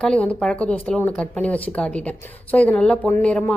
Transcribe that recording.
தக்காளி வந்து பழக்க தோசத்தில் ஒன்று கட் பண்ணி வச்சு காட்டிட்டேன். ஸோ இது நல்லா பொன்னிறமாக.